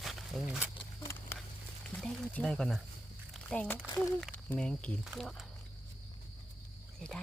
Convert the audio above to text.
เออ กินได้อยู่ ได้ก่อนนะ แต่ง แมงกิน เนาะ เสียดา